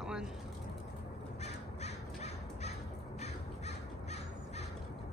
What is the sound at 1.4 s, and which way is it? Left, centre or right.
Crow, left.